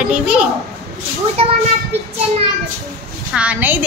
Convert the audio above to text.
TV? भूत वाला picture ना देखूं। हाँ, नहीं।